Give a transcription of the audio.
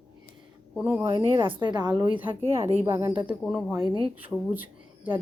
কোনো ভয় নেই, রাস্তায় আলোই থাকে। আর এই বাগানটাতে কোনো ভয় নেই, সবুজ। যার।